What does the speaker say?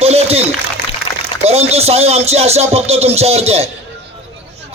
बोलवतील, परंतु साहेब, आमची आशा फक्त तुमच्यावरती आहे.